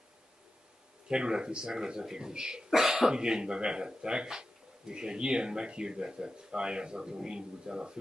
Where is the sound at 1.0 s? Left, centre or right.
Right.